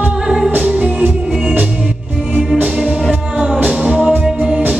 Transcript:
Without a warning.